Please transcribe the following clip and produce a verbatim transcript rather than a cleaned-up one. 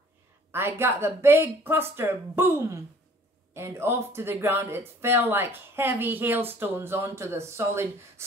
I got the big cluster, boom! And off to the ground it fell like heavy hailstones onto the solid.